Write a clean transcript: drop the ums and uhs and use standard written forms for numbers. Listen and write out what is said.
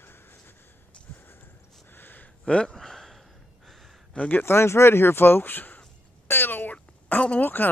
But I'll get things ready here, folks. Hey, Lord. I don't know what kind